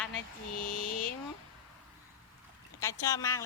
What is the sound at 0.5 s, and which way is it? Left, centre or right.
Mantra, left.